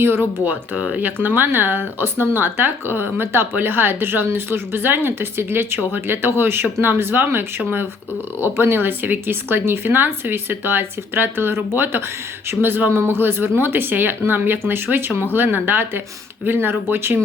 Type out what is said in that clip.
Роботу. Як на мене, основна так мета полягає Державної служби зайнятості для чого? Для того, щоб нам з вами, якщо ми опинилися в якійсь складній фінансовій ситуації, втратили роботу, щоб ми з вами могли звернутися, нам якнайшвидше могли надати вільне робоче